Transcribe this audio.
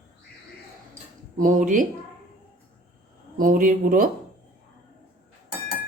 মৌরির গুঁড়ো।